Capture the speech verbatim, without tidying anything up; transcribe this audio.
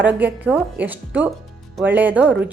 ಆರೋಗ್ಯಕ್ಕೂ ಎಷ್ಟು ಒಳ್ಳೆಯದೋ ರುಚಿ.